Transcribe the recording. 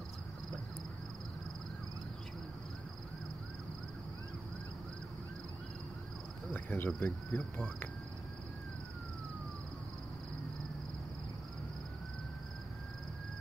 Circled by more trees. That guy's a big buck.